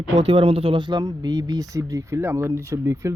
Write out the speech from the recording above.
প্রতিবার মতো চলে আসলাম বিবিসি ব্রিকফিল্ডে, আমাদের নিজস্ব ব্রিকফিল্ড।